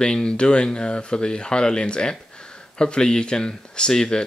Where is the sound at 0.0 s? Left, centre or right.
Centre.